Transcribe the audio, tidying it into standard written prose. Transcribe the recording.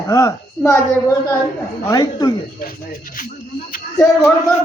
हा. माझे गोष्ट आहे. ऐकतो की. ते घोडभर.